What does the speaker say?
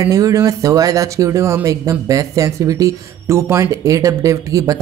New video में। So guys आज की वीडियो में हम एकदम best sensitivity 2.8 update की बता।